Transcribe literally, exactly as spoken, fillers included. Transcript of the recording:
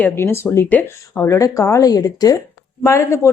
அப்படின்னு சொல்லிட்டு அவளோட காலை எடுத்து மருந்து போட்டு.